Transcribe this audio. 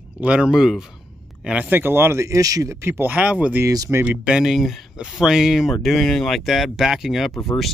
Let her move. And I think a lot of the issue that people have with these, maybe bending the frame or doing anything like that, backing up, reversing.